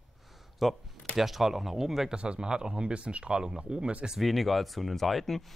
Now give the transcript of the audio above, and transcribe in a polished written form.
So, der strahlt auch nach oben weg, das heißt, man hat auch noch ein bisschen Strahlung nach oben. Es ist weniger als zu den Seiten.